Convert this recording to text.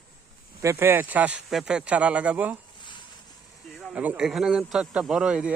পেঁপে চাষ, পেঁপে চারা লাগাবো। এবং এখানে কিন্তু একটা বড় এরিয়া।